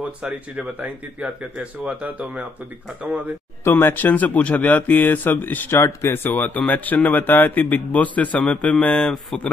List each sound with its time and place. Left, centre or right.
0.3 s speech: right
3.6 s a man's voice: left
5.8 s speech: left
6.3 s a man's voice: left